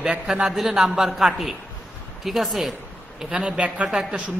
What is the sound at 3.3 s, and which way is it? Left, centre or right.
Speech, right.